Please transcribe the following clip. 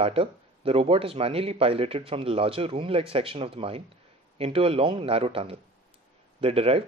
Latter, the robot is manually piloted from the larger room-like section of the mine into a long, narrow tunnel. The derived